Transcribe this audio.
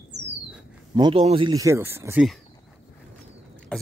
Nosotros vamos a ir ligeros, así.